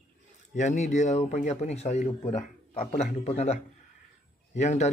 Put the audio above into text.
Yang ni dia orang panggil apa ni? Saya lupa dah. Tak apalah, lupakanlah. Yang dari